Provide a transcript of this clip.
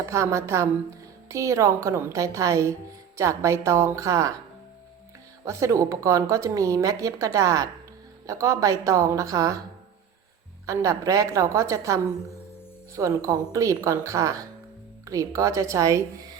พามาทำที่รองขนมไทยๆจากใบตองค่ะ วัสดุอุปกรณ์ก็จะมีแม็กเย็บกระดาษ แล้วก็ใบตองนะคะ อันดับแรกเราก็จะทำส่วนของกลีบก่อนค่ะ กลีบก็จะใช้